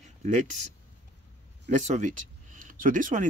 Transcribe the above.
Let's solve it. So this one